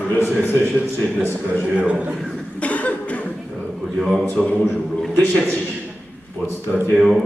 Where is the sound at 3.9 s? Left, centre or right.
Centre.